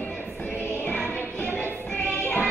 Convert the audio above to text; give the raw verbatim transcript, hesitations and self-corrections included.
Three hundred cubits, three.